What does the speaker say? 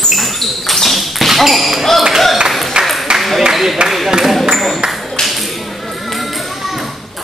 Está bien, está bien, está bien, dale, dale.